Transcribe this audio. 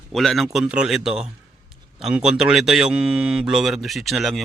Wala nang control ito. Ang control ito yung blower to switch na lang.